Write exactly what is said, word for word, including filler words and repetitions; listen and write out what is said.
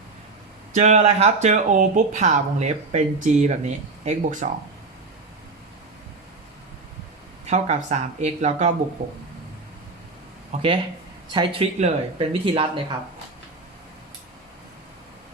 เจออะไรครับ เจอ O ปุ๊บผ่าวงเล็บเป็น g แบบนี้ x บวกสอง เท่ากับ สามเอ็กซ์ แล้วก็บวกหก โอเค ใช้ทริคเลยเป็นวิธีลัดเลยครับ